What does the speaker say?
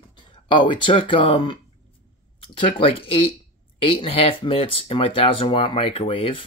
Oh, it took like 8.5 minutes in my 1,000 watt microwave.